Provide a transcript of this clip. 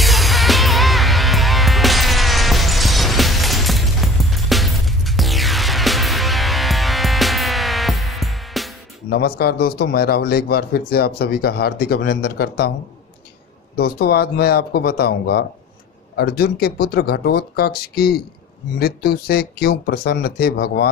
नमस्कार दोस्तों, मैं राहुल एक बार फिर से आप सभी का हार्दिक अभिनंदन करता हूं। दोस्तों, आज मैं आपको बताऊंगा अर्जुन के पुत्र घटोत्कच की मृत्यु से क्यों प्रसन्न थे भगवान।